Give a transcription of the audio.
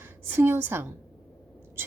승효상.